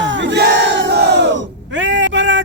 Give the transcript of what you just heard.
ए.